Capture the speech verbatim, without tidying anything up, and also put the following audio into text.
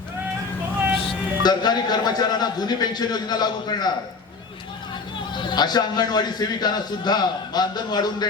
सरकारी कर्मचाऱ्यांना जुनी पेन्शन योजना लागू करणार. अशा अंगणवाडी सेविकांना सुद्धा मानधन वाढवून देणार.